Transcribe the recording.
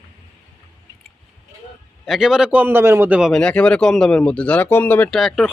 একেবারে কম দামের মধ্যে পাবেন, একেবারে কম দামের মধ্যে। যারা কম দামের ট্র্যাক্টর।